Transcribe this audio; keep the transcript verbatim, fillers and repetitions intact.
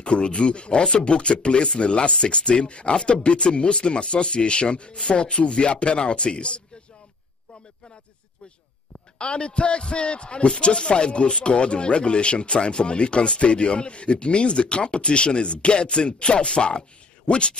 Ikorodu also booked a place in the last sixteen after beating Muslim Association four two via penalties. And he takes it. With just five goals scored in regulation time for Onikan Stadium, it means the competition is getting tougher, which